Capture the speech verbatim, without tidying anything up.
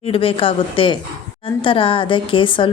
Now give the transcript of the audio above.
ಇಡಬೇಕಾಗುತ್ತೆ. ನಂತರ ಅದಕ್ಕೆ ಸ್ವಲ್ಪ.